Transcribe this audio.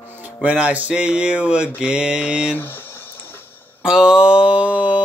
When I see you again. Oh.